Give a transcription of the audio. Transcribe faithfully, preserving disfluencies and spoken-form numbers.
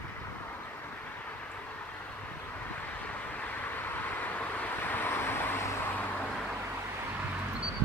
(no speech)